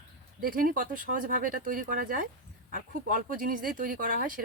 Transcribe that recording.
দেখলেনি কত সহজভাবে এটা তৈরি করা যায়, আর খুব অল্প জিনিস দিয়ে তৈরি করা হয়।